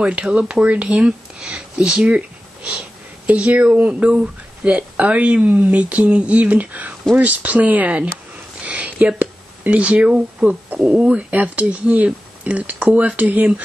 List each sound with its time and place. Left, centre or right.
0.0 s speech: centre
8.5 s a sound: right
10.8 s speech: centre